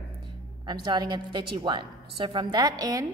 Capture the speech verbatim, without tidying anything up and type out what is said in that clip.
I'm starting at thirty-one. So from that end,